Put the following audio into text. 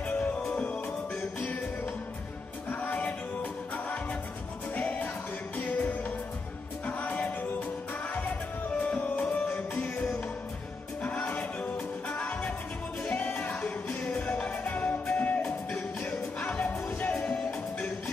Baby.